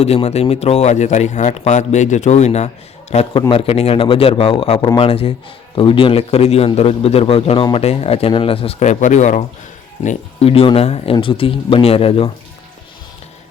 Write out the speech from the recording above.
જય માતાજી મિત્રો, આજે તારીખ 8/5/2024ના રાજકોટ માર્કેટિંગ યાર્ડના બજાર ભાવ આ પ્રમાણે છે. તો વિડીયોને લાઈક કરી દો અને દરરોજ બજાર ભાવ જાણવા માટે આ ચેનલને સબસ્ક્રાઈબ કરી વાળો અને વિડીયોના એન્ડ સુધી બન્યા રહેજો.